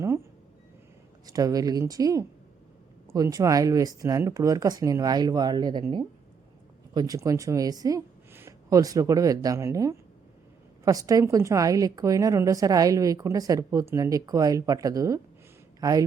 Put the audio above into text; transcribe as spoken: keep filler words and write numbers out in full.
Stove వెలిగించి కొంచెం oil వేస్తున్నాను. ఇప్పుడు వరకు అసలు నేను ఆయిల్ వాడలేదండి. కొంచెం కొంచెం వేసి హోల్స్లో కూడా వేద్దామండి. ఫస్ట్ టైం కొంచెం ఆయిల్ ఎక్కువైనా రెండోసారి ఆయిల్ వేయకుండా సరిపోతుందండి, ఎక్కువ ఆయిల్ పట్టదు. ఆయిల్.